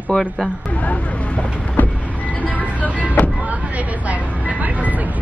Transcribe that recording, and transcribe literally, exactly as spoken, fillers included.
Puerta.